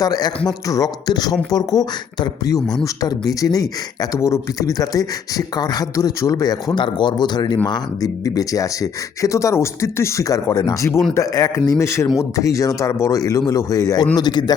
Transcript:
তার একমাত্র রক্তের সম্পর্ক, তার প্রিয় মানুষটার বেঁচে নেই। এত বড় পৃথিবীটাতে সে কার হাত ধরে চলবে এখন? তার গর্ভধারিণী মা দিব্যি বেঁচে আছে, সে তো তার অস্তিত্বই স্বীকার করে না। জীবনটা এক নিমেষের মধ্যেই যেন তার বড় এলোমেলো হয়ে যায়। অন্যদিকে।